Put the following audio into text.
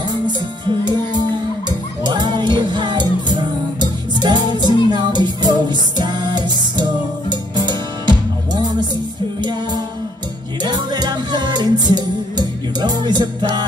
Wanna see through ya. What are you hiding from? It's better to know before we start a storm. I wanna see through ya. You know that I'm hurting too. You're always a part.